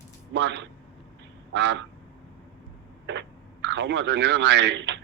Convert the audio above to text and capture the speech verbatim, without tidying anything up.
มา อ่า เขามาเสนอให้